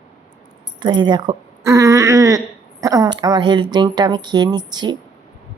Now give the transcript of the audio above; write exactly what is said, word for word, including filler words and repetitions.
তো এই দেখো, আমার হেলথ ড্রিঙ্কটা আমি খেয়ে নিচ্ছি।